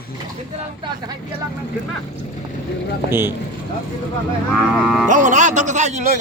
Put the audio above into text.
นี่ ต้องนะต้องกระใส่อยู่เลย.